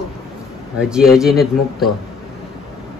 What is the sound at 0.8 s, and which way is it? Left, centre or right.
A woman's voice, centre.